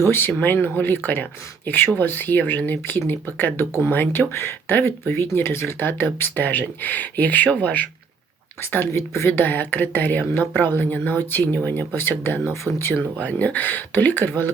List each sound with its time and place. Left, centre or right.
0.1 s a woman's voice: left
8.6 s a woman's voice: left